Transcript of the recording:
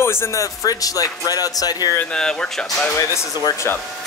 It was in the fridge, like right outside here in the workshop. By the way, this is the workshop.